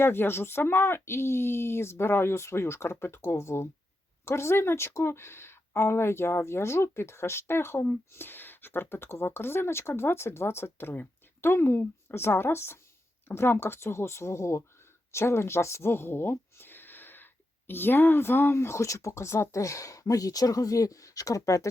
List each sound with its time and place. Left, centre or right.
0.0 s speech: left